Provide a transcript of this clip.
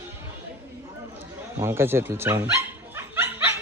వంకాయ చెట్లు చూడండి.